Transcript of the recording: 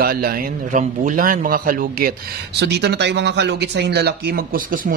Line, Rambulan, mga kalugit. So dito na tayo mga kalugit sa hinlalaki, magkuskus muna.